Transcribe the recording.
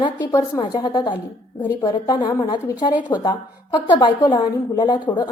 ती पर्स माझ्या हातात आली. घरी परतताना मनात विचार येत होता, फक्त बायकोला आणि मुलाला थोडं.